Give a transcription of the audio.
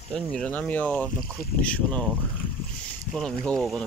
De annyira nem járnak, ott is van valami hol van.